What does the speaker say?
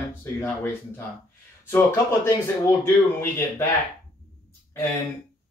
So you're not wasting time. So a couple of things that we'll do when we get back, and